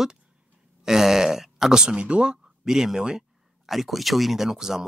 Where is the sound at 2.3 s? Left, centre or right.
Centre.